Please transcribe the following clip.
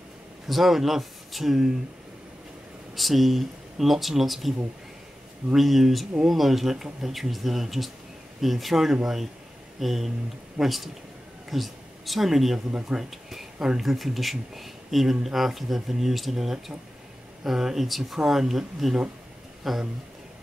Because I would love to see lots and lots of people reuse all those laptop batteries that are just being thrown away and wasted, because so many of them are great, are in good condition, even after they've been used in a laptop. It's a crime that they're not